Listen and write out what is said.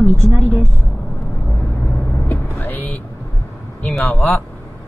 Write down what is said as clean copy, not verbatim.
道のりです。はい、今は。